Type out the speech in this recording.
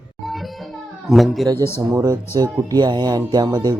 मंदिराच्या समोरच कुटी आहे आणि त्यामध्ये.